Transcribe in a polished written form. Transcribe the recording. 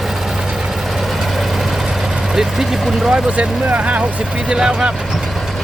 ผลิตที่ญี่ปุ่น100%เมื่อ 5-60 ปีที่แล้วครับ